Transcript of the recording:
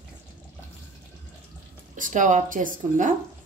Stove off చేసుకుందాం.